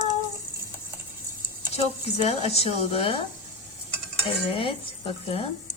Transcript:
Çok güzel açıldı. Evet, bakın.